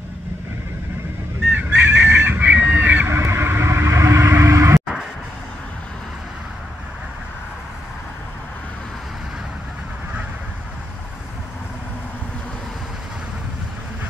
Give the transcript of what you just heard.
(no speech)